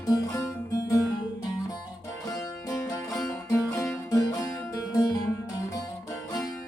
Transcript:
(no speech)